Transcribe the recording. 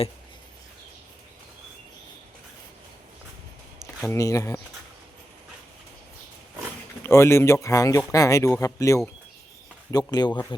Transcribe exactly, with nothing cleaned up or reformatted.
คันนี้นะฮะ โอ้ยลืมยกหางยกหน้าให้ดูครับ เร็ว ยกเร็วครับ